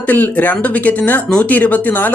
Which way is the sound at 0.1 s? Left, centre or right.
Left.